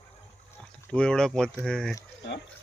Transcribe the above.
तू एवढा मत. हा?